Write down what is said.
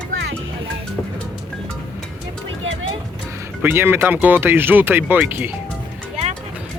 Gdzie pójdziemy? Płyniemy tam koło tej żółtej bojki. Ja.